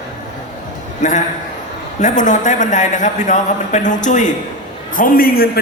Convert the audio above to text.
นะฮะ และบนนอนใต้บันไดนะครับ พี่น้องครับมันเป็นฮวงจุ้ยเขามีเงินเป็น